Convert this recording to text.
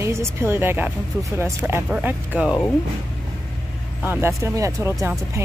I use this Peely that I got from Food for Less Forever Ago. That's going to bring that total down to paying.